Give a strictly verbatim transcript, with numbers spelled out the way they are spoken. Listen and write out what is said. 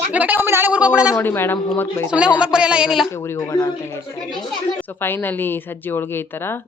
Mummy, ನಾಳೆ ಊರಿಗೆ ಹೋಗ್ಬಿಡೋಣ. ನೋಡಿ ಮೇಡಮ್ ಹೋಮ್ವರ್ಕ್ ಸುಮ್ನೆ homework ಬರೆಯಲ್ಲ, ಏನಿಲ್ಲ. ಊರಿಗೆ ಹೋಗೋಣ ಅಂತ ಹೇಳ್ತಾ ಇದ್ದೆ. ಸೊ ಫೈನಲಿ ಸಜ್ಜಿ ಹೋಳಿಗೆ ಈ ಥರ.